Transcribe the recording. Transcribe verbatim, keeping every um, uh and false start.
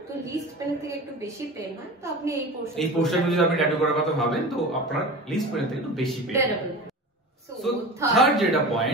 তো লিস্ট পেনের থেকে একটু বেশি পেন হয়, তো আপনি এই পোর্শন এই পোর্শন যদি আপনি ট্যাটু করার কথা ভাবেন, তো আপনার লিস্ট পেনের থেকে একটু বেশি pen. So third যেটা পয়েন্ট।